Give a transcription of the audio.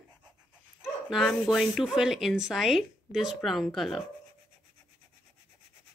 Now I'm going to fill inside this brown color.